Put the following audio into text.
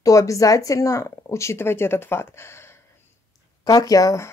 То обязательно учитывайте этот факт. Как я